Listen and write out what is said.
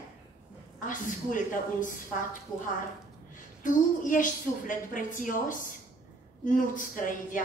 Ascultă un sfat cu har. Tu ești suflet prețios, nu-ți trăi viața.